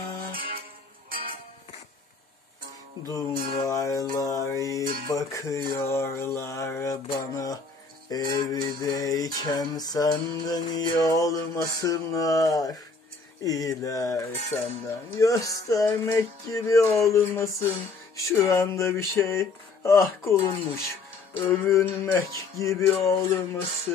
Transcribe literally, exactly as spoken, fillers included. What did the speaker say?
Duvarlar bakıyorlar bana, evdeyken senden iyi olmasınlar. İyiler senden göstermek gibi olmasın. Şuranda bir şey ah kolunmuş, övünmek gibi olmasın.